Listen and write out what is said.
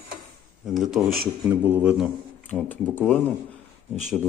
Для того, щоб не було видно от боковини, ще.